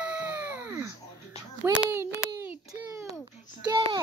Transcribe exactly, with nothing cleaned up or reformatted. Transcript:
We need to get.